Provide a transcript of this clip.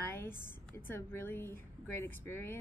Nice. It's a really great experience.